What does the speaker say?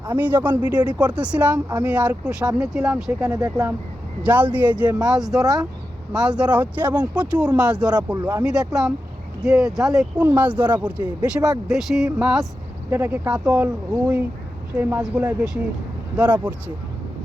আমি যখন ভিডিওটি করতেছিলাম, আমি আর একটু সামনে ছিলাম, সেখানে দেখলাম জাল দিয়ে যে মাছ ধরা হচ্ছে এবং প্রচুর মাছ ধরা পড়লো। আমি দেখলাম যে জালে কোন মাছ ধরা পড়ছে, বেশিরভাগ দেশি মাছ, যেটাকে কাতল, রুই, সেই মাছগুলাই বেশি ধরা পড়ছে।